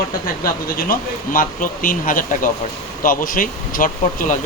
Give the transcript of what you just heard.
অফারটা থাকবে আপনাদের জন্য মাত্র 3000 টাকা অফার। তো অবশ্যই ঝটপট চলে আসবে।